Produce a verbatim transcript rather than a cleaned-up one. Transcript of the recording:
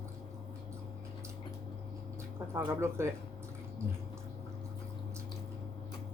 ก็เท่ากับลูกเคย อืม